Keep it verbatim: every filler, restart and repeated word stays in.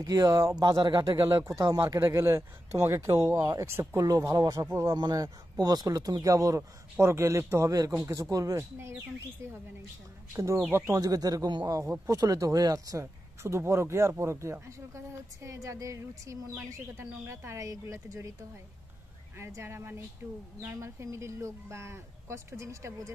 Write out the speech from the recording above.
কি বাজার ঘাটে গেলে, কোথাও মার্কেটে গেলে তোমাকে কেউ অ্যাকসেপ্ট করলো, ভালোবাসা মানে প্রপোজ করলো, তুমি কি আবার পরকীয়া লিপ্ত হবে, এরকম কিছু করবে? না, এরকম কিছুই হবে না ইনশাআল্লাহ। কিন্তু বর্তমান যুগে তো এরকম প্রচলিত হয়ে যাচ্ছে, শুধু পরকীয়া আর পরকীয়া। আসল কথা হচ্ছে যাদের রুচি মন মানসিকতা নোংরা তারাই এগুলাতে জড়িত হয়, আর যারা মানে একটু নর্মাল ফ্যামিলির লোক বা কষ্ট জিনিসটা বোঝে।